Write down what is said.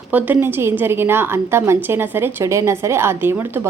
పొద్దున్న నుంచి ఏం జరిగినా అంతా మంచైనా సరే చెడైనా సరే ఆ దేవుడితో.